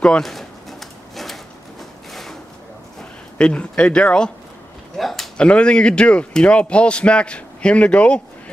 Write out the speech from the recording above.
Going. Hey, Daryl. Yeah. Another thing you could do, you know how Paul smacked him to go?